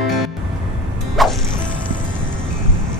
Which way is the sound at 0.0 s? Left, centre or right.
Centre.